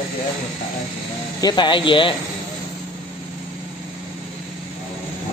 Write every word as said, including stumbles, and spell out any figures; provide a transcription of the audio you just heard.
Ki T E Y.